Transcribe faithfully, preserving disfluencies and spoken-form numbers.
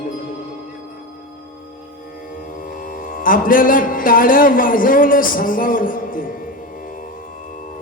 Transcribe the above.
आपल्याला टाळ्या वाजवणं सांगावं लागते.